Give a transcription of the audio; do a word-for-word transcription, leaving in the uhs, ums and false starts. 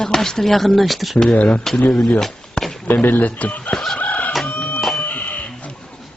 Yaklaştır, yakınlaştır. Biliyorum. Biliyor biliyor. Ben belli ettim.